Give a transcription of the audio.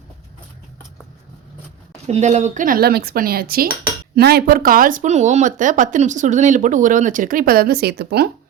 இந்த அளவுக்கு நல்லா மிக்ஸ் பண்ணியாச்சு. நான் இப்போ ஒரு 1/4 ஸ்பூன் ஓமத்தை 10 நிமிஷம் சுடுதண்ணியில் போட்டு ஊற வந்து வச்சுருக்கிறேன். இப்போ அதை வந்து சேர்த்துப்போம்.